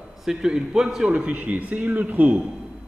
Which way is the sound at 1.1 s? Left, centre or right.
Right.